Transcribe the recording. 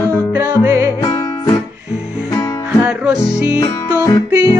Otra vez, Arroyito.